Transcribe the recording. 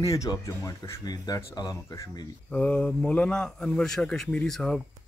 Lineage of Jammu and Kashmir, that's Allama Kashmiri. Maulana Anwar Shah Kashmiri Sahab.